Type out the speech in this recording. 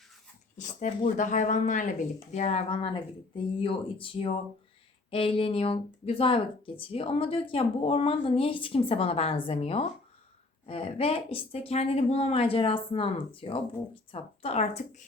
İşte burada hayvanlarla birlikte, diğer hayvanlarla birlikte yiyor, içiyor, eğleniyor, güzel vakit geçiriyor. Ama diyor ki ya bu ormanda niye hiç kimse bana benzemiyor? Ve işte kendini bulma macerasını anlatıyor. Bu kitapta artık.